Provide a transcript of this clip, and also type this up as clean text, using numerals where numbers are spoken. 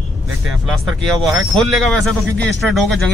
देखते हैं, प्लास्टर किया हुआ है, खोल लेगा वैसे तो, क्योंकि स्ट्रेट होगा जंग।